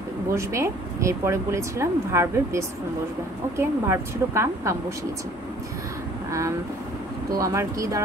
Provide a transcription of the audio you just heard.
বসবে। এরপরে বলেছিলাম ভার্বের বেস ফর্ম বসবে। ওকে, ভার্ব ছিল কাম, কাম বসিয়েছি। তো আমার কি দাঁড়া।